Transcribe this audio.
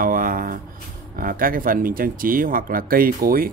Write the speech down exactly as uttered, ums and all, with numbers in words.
À, à, các cái phần mình trang trí hoặc là cây cối.